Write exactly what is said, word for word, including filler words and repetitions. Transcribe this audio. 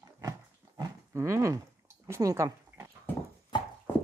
Ммм, вкусненько.